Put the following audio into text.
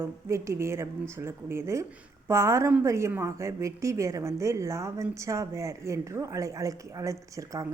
வெட்டி வேர் அப்படின்னு சொல்லக்கூடியது. பாரம்பரியமாக வெட்டி வேரை வந்து லாவஞ்சா வேர் என்றும் அழைச்சிருக்காங்க.